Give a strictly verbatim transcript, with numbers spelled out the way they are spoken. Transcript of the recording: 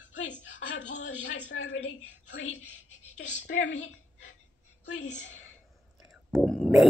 Please, I apologize for everything. Please, just spare me. Please. Well,